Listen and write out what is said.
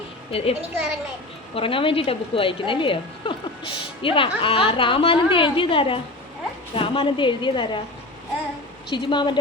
ഉറങ്ങാൻ വേണ്ടിയിട്ടാ ബുക്ക് വായിക്കുന്നത് അല്ലയോ? ഈ രാമാനന്ദ എഴുതിയതാരാ? രാമാനന്ദ എഴുതിയതാരാ? ഷിജുമാമന്റെ.